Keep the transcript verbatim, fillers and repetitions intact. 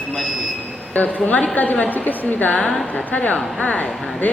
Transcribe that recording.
숨 마시고 있어. 종아리까지만 찍겠습니다. 자, 촬영. 하이. 하나, 둘.